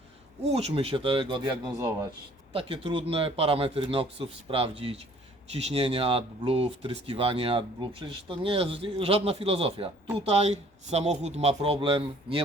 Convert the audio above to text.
Uczmy się tego diagnozować. Takie trudne parametry NOxów sprawdzić, ciśnienie AdBlue, wtryskiwanie AdBlue, przecież to nie jest żadna filozofia. Tutaj samochód ma problem, nie